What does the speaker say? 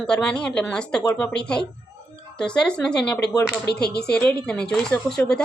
કરવાની, એટલે મસ્ત ગોળ પાપડી થાય. તો સરસ મજાની આપણી ગોળ પાપડી થઈ ગઈ છે રેડી, તમે જોઈ શકો છો બધા.